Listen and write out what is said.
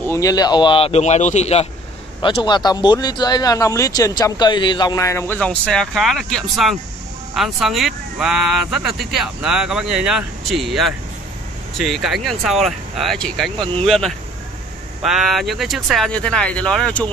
Nhiên liệu đường ngoài đô thị đây. Nói chung là tầm 4 lít rưỡi là 5 lít trên 100 cây thì dòng này là một cái dòng xe khá là kiệm xăng, ăn xăng ít và rất là tiết kiệm. Đấy, các bác nhìn nhá, chỉ này, chỉ cánh đằng sau này, đấy, chỉ cánh còn nguyên này. Và những cái chiếc xe như thế này thì nói chung.